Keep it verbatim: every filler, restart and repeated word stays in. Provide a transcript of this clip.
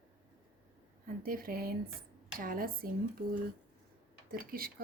అంతే ఫ్రెండ్స్, చాలా సింపుల్ తుర్కిష్.